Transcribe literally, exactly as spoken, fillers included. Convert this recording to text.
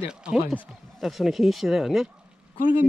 で赤いんですか？だからその品種だよね。これが。